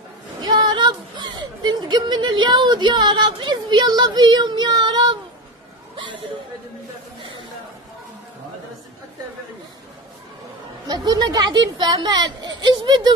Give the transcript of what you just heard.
يا رب تنتقم من اليهود يا رب، حسبي الله فيهم يا رب. ما كنا قاعدين في أمان، إيش بدهم؟